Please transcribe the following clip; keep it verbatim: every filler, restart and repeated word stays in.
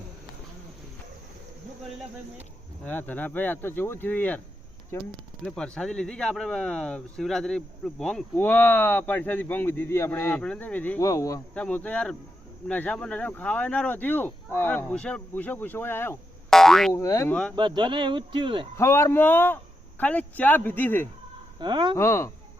હા ધનાભાઈ, આ તો જેવું થયું યાર. ચમ? એટલે પ્રસાદી લીધી કે આપણે અ, શિવરાત્રી પેલું ભોંગ? વાહ, પરસાદી ભંગ દીધી આપણે. આપણે નથી લીધી. વાહ વાહ. તો હું તો યાર નશામાં નશામાં ખાવાય ના રોધ્યું. હા. ભૂસે ભૂસે ભૂસે હોય આવ્યો. એવું છે એમ? બધાને એવું જ થયું છે. સવારમાં ખાલી ચા પીધી છે. હા. હા.